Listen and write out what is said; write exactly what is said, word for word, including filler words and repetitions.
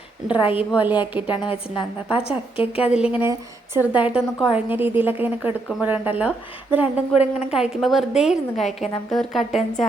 Dry പോലെ ആക്കിയിട്ടാണ് വെച്ചിട്ടുണ്ടായിരുന്നത്. അപ്പോൾ ആ ചക്കയൊക്കെ അതിലിങ്ങനെ ചെറുതായിട്ടൊന്ന് കുഴഞ്ഞ രീതിയിലൊക്കെ ഇങ്ങനെ കിടക്കുമ്പോഴുണ്ടല്ലോ, അത് രണ്ടും കൂടെ ഇങ്ങനെ കഴിക്കുമ്പോൾ വെറുതെ ഇരുന്ന് കഴിക്കാം. നമുക്ക് ഒരു കട്ടൻ ചായ.